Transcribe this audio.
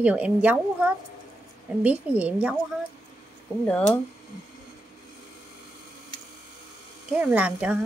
Ví dụ em giấu hết, em biết cái gì em giấu hết cũng được. Cái em làm cho.